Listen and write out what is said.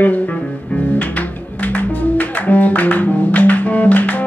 (no speech)